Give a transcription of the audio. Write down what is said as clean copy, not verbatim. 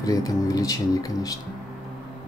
При этом увеличении, конечно.